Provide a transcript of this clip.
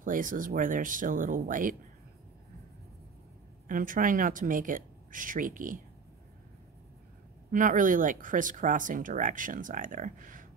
Places where there's still a little white. And I'm trying not to make it streaky. I'm not really like crisscrossing directions either.